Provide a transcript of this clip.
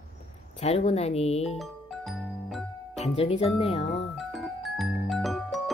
자르고 나니 단정해졌네요.